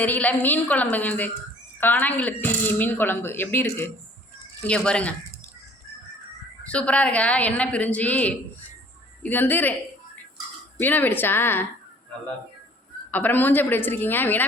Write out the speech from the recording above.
தெரியல. மீன் குழம்புங்க இது. காணாங்கெழுத்தி மீன் குழம்பு எப்படி இருக்குது? இங்கே பாருங்க, சூப்பராக இருக்கா? எண்ணெய் பிரிஞ்சு. இது வந்து வீணாக போயிடுச்சா? அப்புறம் மூஞ்சி எப்படி வச்சுருக்கீங்க? வீணாக.